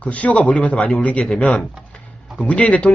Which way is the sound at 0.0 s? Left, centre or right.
Left.